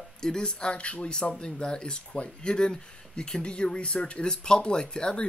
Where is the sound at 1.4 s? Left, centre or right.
Left.